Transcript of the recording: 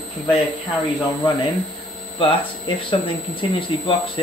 Conveyor carries on running, but if something continuously blocks it,